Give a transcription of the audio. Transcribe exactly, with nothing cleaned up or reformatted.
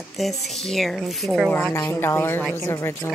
This here Thank you for watching. nine dollars was originally.